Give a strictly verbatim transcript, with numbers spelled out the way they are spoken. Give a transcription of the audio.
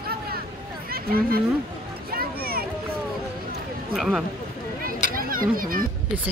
Mhm. No, mam. Mhm.